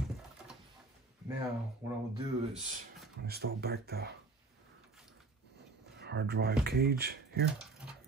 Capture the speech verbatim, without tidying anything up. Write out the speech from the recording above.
Now, what I will do is install back the hard drive cage here.